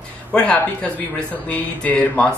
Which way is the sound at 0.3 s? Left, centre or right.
Centre.